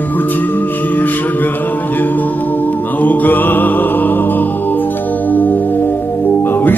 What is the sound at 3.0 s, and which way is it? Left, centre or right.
Mantra, left.